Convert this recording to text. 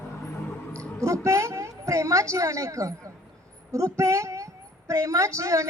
रूपे प्रेमाची अनेक, रूपे प्रेमाची अनेक.